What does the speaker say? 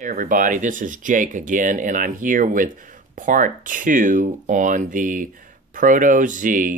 Hey everybody, this is Jake again, and I'm here with part 2 on the ProtoZ